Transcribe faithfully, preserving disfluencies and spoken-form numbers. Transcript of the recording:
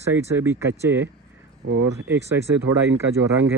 Side से भी कच्चे है और एक साइड से थोड़ा इनका जो रंग है।